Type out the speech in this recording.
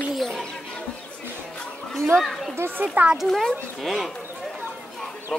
Here. Look, this is Taj Mahal. From